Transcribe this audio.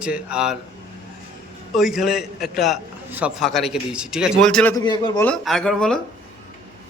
আর ওইখানে একটা সব ফাঁকা রেখে দিয়েছি, ঠিক আছে? বলছিলে তুমি একবার বলো, আরেকবার বলো।